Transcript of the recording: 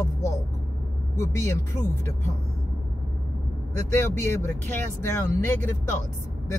Walk will be improved upon. That they'll be able to cast down negative thoughts that